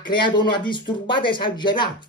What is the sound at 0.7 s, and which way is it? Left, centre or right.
Speech, left.